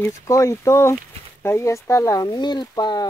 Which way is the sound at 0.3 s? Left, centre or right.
Left.